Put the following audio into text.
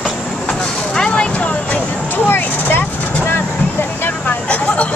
I like going like this. Tori, that's not, never mind.